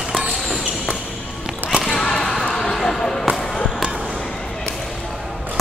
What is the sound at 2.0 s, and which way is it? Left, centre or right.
Basketball bounce, centre.